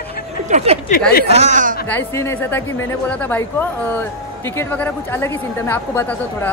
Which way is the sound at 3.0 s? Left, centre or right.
Centre.